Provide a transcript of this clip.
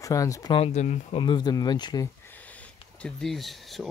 Transplant them or move them eventually to these sort